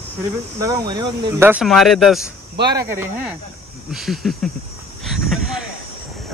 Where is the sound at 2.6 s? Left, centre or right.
Centre.